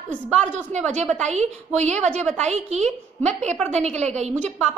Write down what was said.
इस बार जो उसने वजह बताई वो ये वजह बताई कि मैं पेपर देने के लिए गई, मुझे पापा।